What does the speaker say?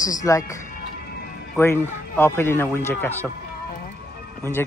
This is like going uphill in a Windsor Castle. Windsor.